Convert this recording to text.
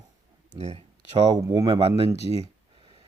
네, 저하고 몸에 맞는지.